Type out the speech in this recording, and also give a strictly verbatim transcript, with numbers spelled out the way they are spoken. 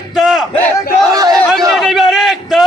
Ekta. Angni Daibar Ekta.